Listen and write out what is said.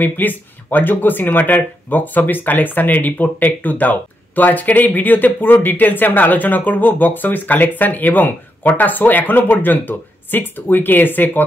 Please অযোগ্য সিনেমাটার box office কালেকশনের রিপোর্টটা একটু দাও। তো আজকের এই ভিডিওতে পুরো ডিটেলসে আমরা আলোচনা করব box office collection এবং কটা শো এখনো পর্যন্ত 6th উইকে এসে।